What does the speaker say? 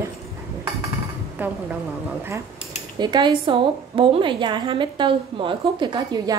Cong phần đầu ngọn, ngọn tháp. Thì cây số 4 này dài 2,4 m, mỗi khúc thì có chiều dài.